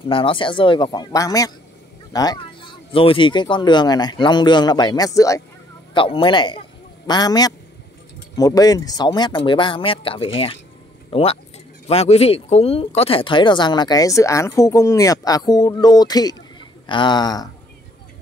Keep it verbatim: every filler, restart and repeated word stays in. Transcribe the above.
Là nó sẽ rơi vào khoảng ba mét. Đấy. Rồi thì cái con đường này này, lòng đường là bảy mét rưỡi cộng với lại ba mét một bên, sáu mét là mười ba mét cả vỉa hè, đúng không ạ? Và quý vị cũng có thể thấy được rằng là cái dự án khu công nghiệp, à khu đô thị à,